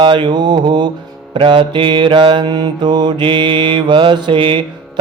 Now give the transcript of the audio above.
प्रतिरन्तु जीवसे।